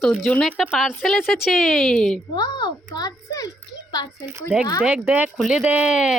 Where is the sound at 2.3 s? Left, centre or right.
Left.